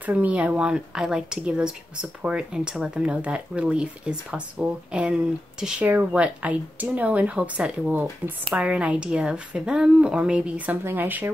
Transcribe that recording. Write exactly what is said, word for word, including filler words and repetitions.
For me, I want, I like to give those people support and to let them know that relief is possible and to share what I do know in hopes that it will inspire an idea for them, or maybe something I share.